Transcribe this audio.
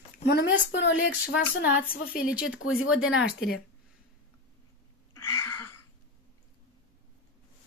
Mă numesc Spânu Oleg și v-am sunat să vă felicit cu ziua de naștere.